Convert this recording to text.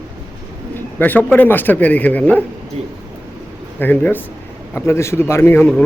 ভাই সব করে মাস্টার পেয়ার এখানকার না? জি। দেখেন ভিউয়ার্স, আপনাদের শুধু বার্মিংহাম।